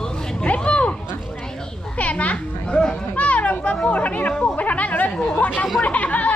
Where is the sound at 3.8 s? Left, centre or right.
Left.